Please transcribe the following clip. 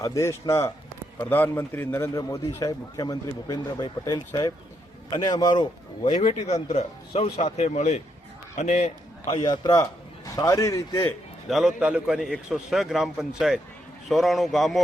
આ દેશના પ્રધાનમંત્રી નરેન્દ્ર મોદી સાહેબ, મુખ્યમંત્રી ભૂપેન્દ્રભાઈ પટેલ સાહેબ અને અમારો વહીવટીતંત્ર સૌ સાથે મળી અને આ યાત્રા સારી રીતે ઝાલોદ તાલુકાની 106 ગ્રામ પંચાયત, 94 ગામો.